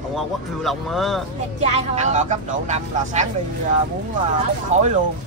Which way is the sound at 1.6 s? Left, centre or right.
Centre.